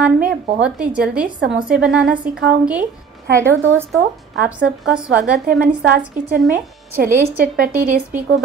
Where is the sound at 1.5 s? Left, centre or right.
Centre.